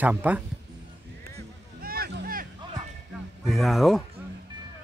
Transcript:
Champa. Cuidado.